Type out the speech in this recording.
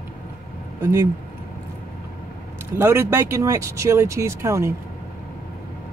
The new Loaded Bacon Ranch Chili Cheese Coney.